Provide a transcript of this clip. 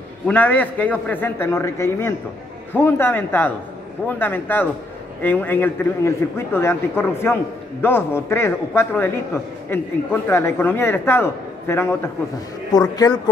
Una vez que ellos presenten los requerimientos fundamentados en el circuito de anticorrupción, 2 o 3 o 4 delitos en contra de la economía del Estado, serán otras cosas. ¿Por qué el